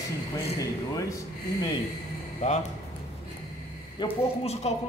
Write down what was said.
52,5, tá? Eu pouco uso calculadora.